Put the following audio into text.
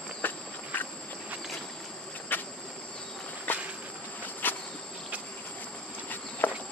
(no speech)